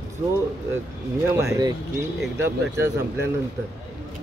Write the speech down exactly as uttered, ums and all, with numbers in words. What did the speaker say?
जो नियम आहे की एकदा प्रचार संपल्यानंतर.